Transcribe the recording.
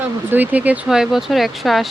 2 থেকে 6 বছর 180।